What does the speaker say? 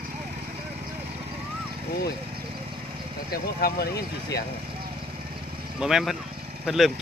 โอ้ย ตั้งแต่หัวค่ำบ่ได้ยินเสียง บ่แม่นเพิ่นเริ่ม